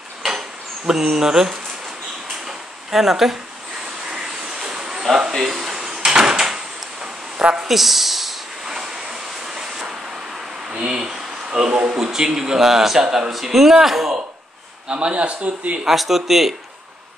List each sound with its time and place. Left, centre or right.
0.2 s dishes: centre
2.4 s a sound: centre
4.3 s vehicle: centre
5.3 s a man's voice: centre
5.6 s door: centre
7.6 s speech: centre
8.6 s waves: centre
10.7 s a sound: right
11.9 s a man's voice: centre
14.9 s a man's voice: right
15.9 s speech: centre